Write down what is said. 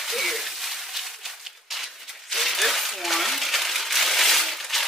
Here. So this one.